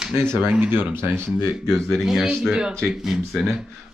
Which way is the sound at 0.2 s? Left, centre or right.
Right.